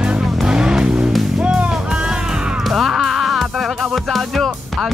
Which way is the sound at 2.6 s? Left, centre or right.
Centre.